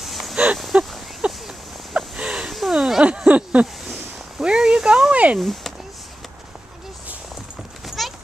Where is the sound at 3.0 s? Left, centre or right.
Right.